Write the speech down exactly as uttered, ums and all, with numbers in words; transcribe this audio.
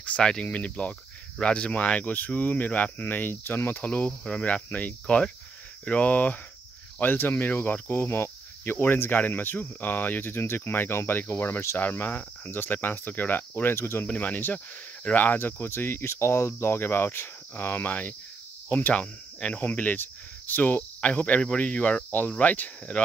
Exciting mini vlog. र आज चाहिँ म आएको छु मेरो आफ्नै जन्मथलो र मेरो आफ्नै घर। र अहिले चाहिँ मेरो घरको म यो ओरेन्ज गार्डनमा छु। यो चाहिँ जुन चाहिँ कुमारी गाउँपालिका वडा नम्बर चारमा, जसलाई पाँचथोक एउटा ओरेन्जको जोन पनि मानिन्छ। र आजको चाहिँ it's all vlog about my home town and home village. So I hope everybody you are all right. Raw.